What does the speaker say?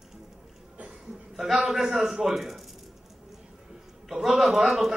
Θα κάνω 4 σχόλια. Το πρώτο αφορά το